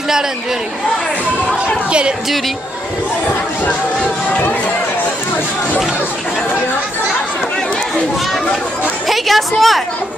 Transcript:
Not on duty. Get it, duty. Hey, guess what?